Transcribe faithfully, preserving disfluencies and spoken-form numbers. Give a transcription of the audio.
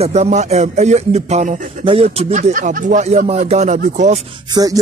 Ɛbɛma ɛm ɛyɛ nipa no na yɛtumi de aboa yɛ ma Ghana because sɛ.